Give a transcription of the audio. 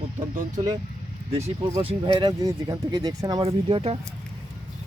প্রত্যন্ত অঞ্চলে দেশি প্রবাসী ভাইরা যিনি যেখান থেকে দেখছেন আমার ভিডিওটা।